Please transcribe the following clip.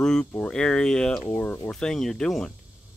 Group or area or thing you're doing.